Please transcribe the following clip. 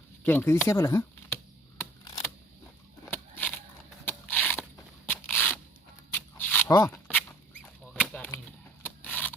แกงคือสิแซ่บเหรอฮะ พอ พอกระกาดนี่